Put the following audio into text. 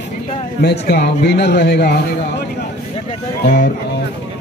Match का winner रहेगा और।